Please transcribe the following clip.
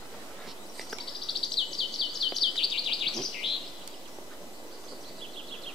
(no speech)